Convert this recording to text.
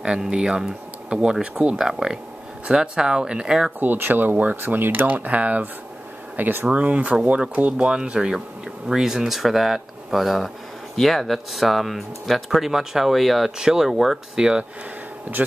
And the water's cooled that way. So that's how an air-cooled chiller works when you don't have, I guess, room for water-cooled ones or your reasons for that. But yeah, that's pretty much how a chiller works. The just